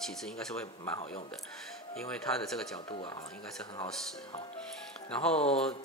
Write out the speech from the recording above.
其实应该是会蛮好用的，因为它的这个角度啊，应该是很好使哈。然后。